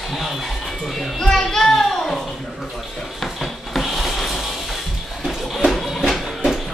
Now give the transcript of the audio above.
Go, go!